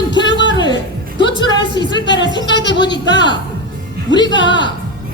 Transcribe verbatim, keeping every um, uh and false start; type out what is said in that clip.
결과를 도출할 수 있을까를 생각해 보니까 우리가.